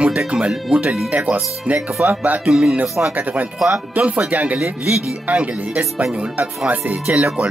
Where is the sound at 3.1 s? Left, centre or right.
Right.